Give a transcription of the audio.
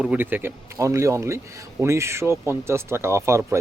BD থেকে only 1950 টাকা offer price.